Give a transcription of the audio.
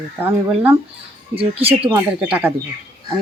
তো আমি বললাম যে কিসে তোমাদেরকে টাকা দিব? আমি।